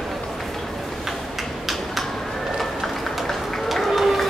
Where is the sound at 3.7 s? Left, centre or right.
Centre.